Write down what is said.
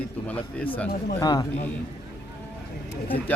तुम्हाला ते सांगत आहे की जे त्या.